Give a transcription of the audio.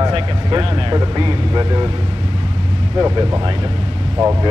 Seconds to get on there. For the beans, but it was a little bit behind him. All good.